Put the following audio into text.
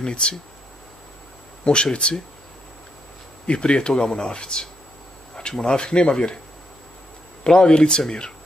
Mušrici i prije toga munafici. Znači, munafik nema vjere. Pravi licemjer.